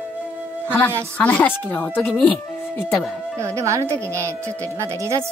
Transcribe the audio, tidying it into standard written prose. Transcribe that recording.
花屋敷の時に行ったぐらい。でもあの時ね、ちょっとまだ離脱。